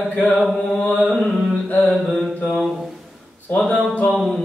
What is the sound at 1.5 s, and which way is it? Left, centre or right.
Carnatic music, left.